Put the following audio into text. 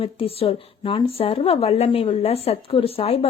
சொல். நான் சர்வ வல்லமை உள்ள சத்குரு சாய்.